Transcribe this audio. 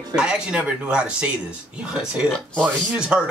I actually never knew how to say this. You want to say that? Well, you just heard.